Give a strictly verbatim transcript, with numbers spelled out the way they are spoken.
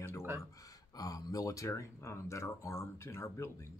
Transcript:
And or uh, military um, that are armed in our building.